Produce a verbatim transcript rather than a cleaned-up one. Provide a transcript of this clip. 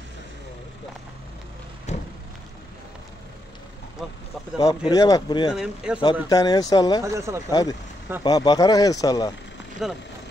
Bak, bak, bir tane Bak buraya bak buraya. Bir tane el salla. Bak bir tane el salla. Hadi el salla. Hadi. Ba bakarak el salla. Bir tane.